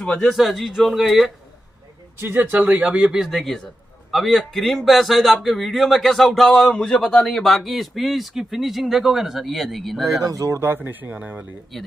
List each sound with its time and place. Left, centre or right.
0.0 s a man's voice: centre
2.1 s speech: right
3.2 s a man's voice: centre
10.2 s speech: right
10.6 s speech: right
11.7 s a man's voice: centre